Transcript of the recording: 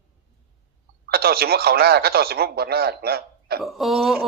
เขาเจ้าสิมาเข้านาคเขาเจ้าสิมาบวชนาคนะ โอ้โอ้